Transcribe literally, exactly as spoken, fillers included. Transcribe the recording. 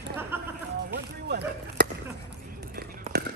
Uh, one three one.